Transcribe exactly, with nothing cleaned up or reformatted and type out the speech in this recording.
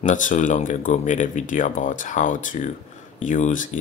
Not so long ago, made a video about how to use.